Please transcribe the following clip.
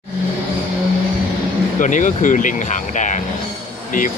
ตัวนี้ก็คือลิงหางแดง มี